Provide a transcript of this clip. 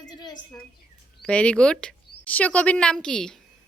Very good. বিশ্বকবির নাম কি?